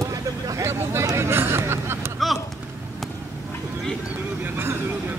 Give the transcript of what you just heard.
Go.